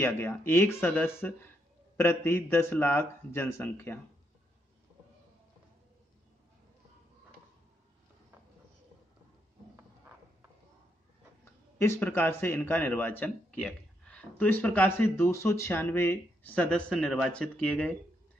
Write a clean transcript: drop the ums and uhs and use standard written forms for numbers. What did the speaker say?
गया, एक सदस्य प्रति 10 लाख जनसंख्या। इस प्रकार से इनका निर्वाचन किया गया। तो इस प्रकार से 296 सदस्य निर्वाचित किए गए।